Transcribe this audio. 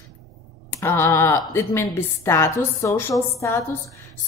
It may be status, social status.